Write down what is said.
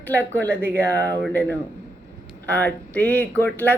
కొలదిగా ఉండెను. ఆ టీ కొట్ల.